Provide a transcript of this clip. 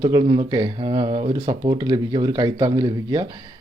നിന്നൊക്കെ ഒരു സപ്പോർട്ട് ലഭിക്കുക, ഒരു കൈത്താങ്ങ് ലഭിക്കുക.